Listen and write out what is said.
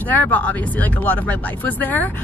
there, but obviously like a lot of my life was there.